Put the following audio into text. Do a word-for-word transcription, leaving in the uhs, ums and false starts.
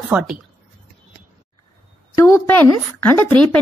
Forty. Two pens and three.